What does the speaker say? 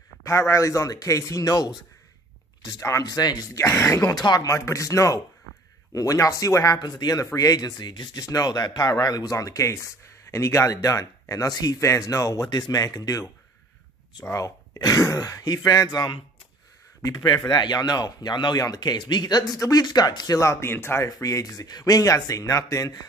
Pat Riley's on the case. He knows. I'm just saying, I ain't gonna talk much, but just know. When y'all see what happens at the end of free agency, just know that Pat Riley was on the case and he got it done. And us Heat fans know what this man can do. So, Heat fans, be prepared for that. Y'all know. Y'all know y'all on the case. We just gotta chill out the entire free agency. We ain't gotta say nothing.